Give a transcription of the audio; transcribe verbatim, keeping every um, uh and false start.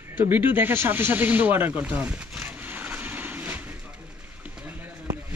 তো ভিডিও দেখার সাথে সাথে কিন্তু অর্ডার করতে হবে।